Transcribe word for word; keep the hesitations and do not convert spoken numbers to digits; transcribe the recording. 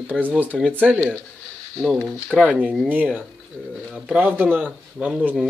Производство мицелия, ну, крайне не оправдано. Вам нужно